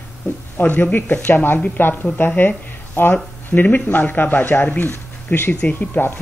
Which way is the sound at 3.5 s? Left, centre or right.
Left.